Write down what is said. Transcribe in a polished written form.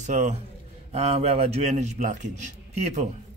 So we have a drainage blockage. People.